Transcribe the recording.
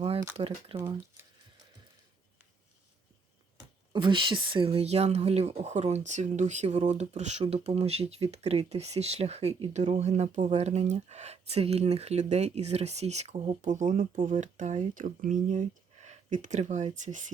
Перекриваю. Вищі сили, янголів, охоронців, духів роду, прошу, допоможіть відкрити всі шляхи і дороги на повернення цивільних людей із російського полону, повертають, обмінюють, відкриваються всі.